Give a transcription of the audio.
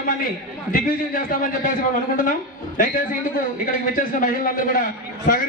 దిగ్విజయం చేస్తామని చెప్పేసి మనం అనుకుంటున్నాం. దయచేసి ఇందుకు ఇక్కడికి వచ్చేసిన మహిళలందరూ కూడా.